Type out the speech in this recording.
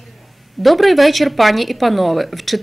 Добрий вечір, пані і панове. В